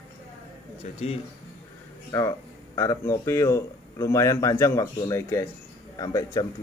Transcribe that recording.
Jadi kalau arep ngopi yo lumayan panjang waktunya, guys, sampai jam.